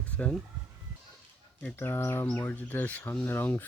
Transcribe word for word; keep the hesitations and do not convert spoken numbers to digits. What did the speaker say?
দেখছেন, এটা মসজিদের সামনের অংশ।